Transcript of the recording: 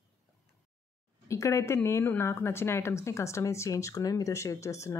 ఇక్కడైతే నేను నాకు నచ్చిన ఐటమ్స్ని కస్టమైజ్ చేయించుకున్నవి మీతో షేర్ చేస్తున్నాను.